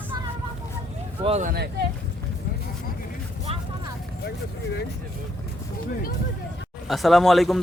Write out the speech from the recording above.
আসসালামু আলাইকুম।